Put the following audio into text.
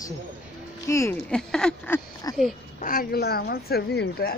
কি পাগলা, আমার ছবি উঠে।